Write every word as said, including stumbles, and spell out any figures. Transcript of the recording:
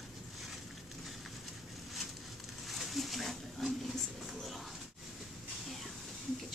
Wrap it on these like a little. Yeah, get